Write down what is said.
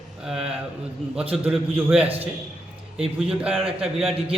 বছর ধরে পুজো হয়ে আসছে। এই পুজোটার একটা বিরাট ইতিহাস।